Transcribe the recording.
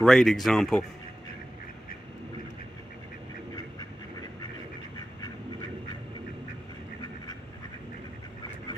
Great example.